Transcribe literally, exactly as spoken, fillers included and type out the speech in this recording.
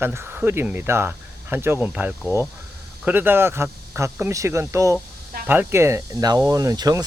흐립니다. 한쪽은 밝고 그러다가 가, 가끔씩은 또 밝게 나오는 정.